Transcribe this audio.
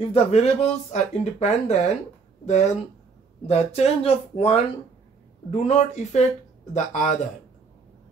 If the variables are independent, then the change of one do not affect the other.